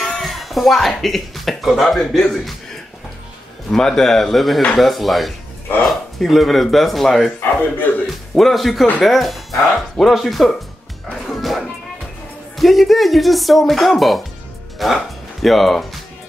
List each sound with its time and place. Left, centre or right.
0.0 s speech: centre
3.7 s speech: centre
7.9 s music: left
8.4 s speech: centre
11.3 s a sound: centre
12.5 s speech: centre